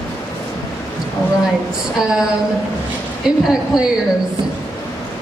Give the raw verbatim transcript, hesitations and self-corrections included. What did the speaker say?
All right. Um, impact players.